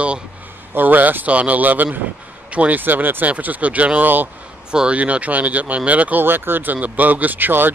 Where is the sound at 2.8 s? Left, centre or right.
Right.